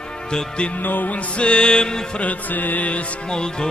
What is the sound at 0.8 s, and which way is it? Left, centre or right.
Mantra, left.